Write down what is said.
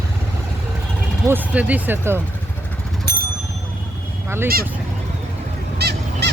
বসতে দিছে তো ভালোই করছে।